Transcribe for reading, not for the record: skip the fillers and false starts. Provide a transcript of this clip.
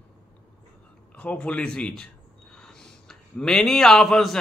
Hopefully see it. Many of us